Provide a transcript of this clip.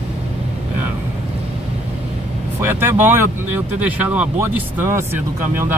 Foi até bom eu ter deixado uma boa distância do caminhão da